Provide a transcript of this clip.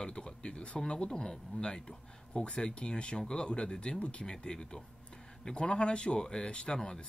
あるとかっていうけど、そんなこともないと。国際金融資本家が裏で全部決めていると。で、この話をしたのはです。